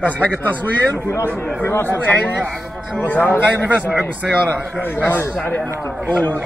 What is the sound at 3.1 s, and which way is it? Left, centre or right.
Speech, left.